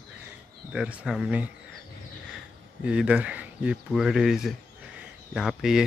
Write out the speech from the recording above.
इधर सामने ये इधर ये पूरा टेरेस है। यहाँ पे ये।